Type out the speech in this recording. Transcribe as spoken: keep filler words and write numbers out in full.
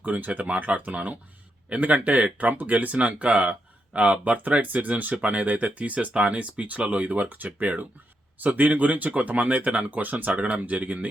గురించి అయితే మాట్లాడుతున్నాను. ఎందుకంటే ట్రంప్ గెలిచినాక birth right citizenship అనేది అయితే తీసేస్తా అని స్పీచ్లలో ఇదివరకు చెప్పాడు. సో దీని గురించి కొంతమంది అయితే నన్ను క్వశ్చన్స్ అడగడం జరిగింది.